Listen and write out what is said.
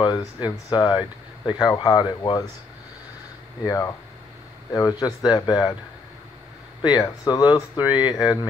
Was inside, like how hot it was. Yeah, it was just that bad. But yeah, so those three and